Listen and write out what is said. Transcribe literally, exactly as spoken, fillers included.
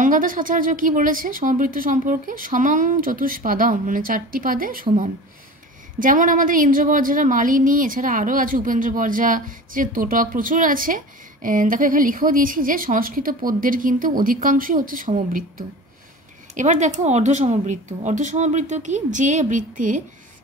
গঙ্গাদাস আচার্য কি বলেছে সমবৃত্ত সম্পর্কে? সমং চতুষ্পাদম, মানে চারটি পাদে সমান। যেমন আমাদের ইন্দ্রবর্জারা মালিনী, এছাড়া আরও আছে উপেন্দ্রবর্জা, যে তোটক প্রচুর আছে। দেখো এখানে লিখেও দিয়েছি যে সংস্কৃত পদ্যের কিন্তু অধিকাংশই হচ্ছে সমবৃত্ত। এবার দেখো অর্ধসমবৃত্ত। অর্ধসমবৃত্ত কি? যে বৃত্তে